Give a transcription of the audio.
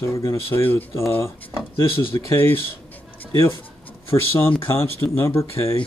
So we're going to say that this is the case if for some constant number k,